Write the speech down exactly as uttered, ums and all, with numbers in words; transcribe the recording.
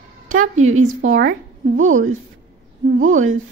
W is for wolf, wolf.